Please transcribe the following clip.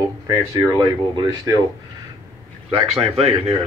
Fancier label, but it's still exact same thing as near.